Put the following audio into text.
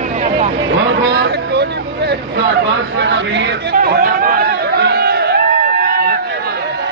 بہت بہت دھنواد ساڈا ویر، وڈا بھرا۔